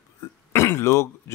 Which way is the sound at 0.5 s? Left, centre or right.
Left.